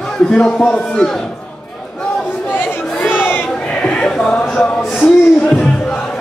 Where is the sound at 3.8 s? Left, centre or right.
Centre.